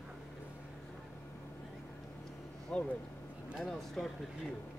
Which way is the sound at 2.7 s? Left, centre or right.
Centre.